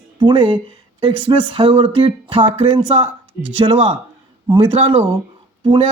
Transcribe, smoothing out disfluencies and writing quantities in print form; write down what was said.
Pune express हायवेवरती ठाकरेंचा जलवा. मित्रांनो, पुण्यात.